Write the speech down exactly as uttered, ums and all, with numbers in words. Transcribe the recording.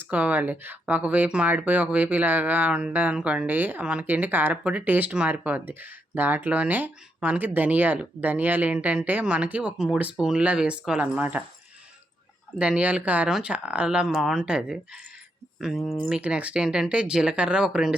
వేసుకోవాలి. ఒకవైపు మాడిపోయి ఒకవైపు ఇలాగా ఉందనుకోండి, మనకేంటి కారపొడి టేస్ట్ మారిపోద్ది. దాంట్లోనే మనకి ధనియాలు ధనియాలు ఏంటంటే మనకి ఒక మూడు స్పూన్ల వేసుకోవాలన్నమాట. ధనియాల కారం చాలా బాగుంటుంది. మీకు నెక్స్ట్ ఏంటంటే జీలకర్ర ఒక రెండు.